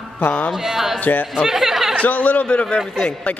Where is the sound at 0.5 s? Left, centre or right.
Centre.